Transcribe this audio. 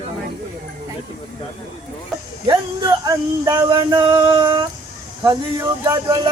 ಎಂದು ಅಂದವನು ಕಲಿಯುಗದೊಳ.